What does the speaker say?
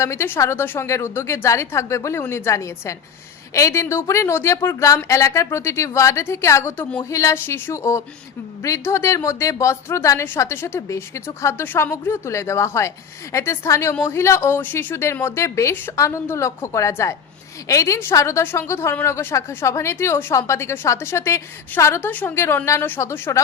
আগামীতে সারদা সংঘের উদ্যোগে জারি থাকবে বলে উনি জানিয়েছেন। এই দিন দুপুরে নদিয়াপুর গ্রাম এলাকার প্রতিটি ওয়ার্ড থেকে আগত মহিলা, শিশু ও বৃদ্ধদের মধ্যে বস্ত্রদানের সাথে সাথে বেশ কিছু খাদ্য সামগ্রীও তুলে দেওয়া হয়। এতে স্থানীয় মহিলা ও শিশুদের মধ্যে বেশ আনন্দ লক্ষ্য করা যায়। এই দিন সারদা সংঘ ধর্মনগর শাখা সভানেত্রী ও সম্পাদিকার সাথে সাথে সারদা সংঘের অন্যান্য সদস্যরা।